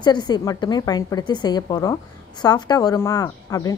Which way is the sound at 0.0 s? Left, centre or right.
Centre.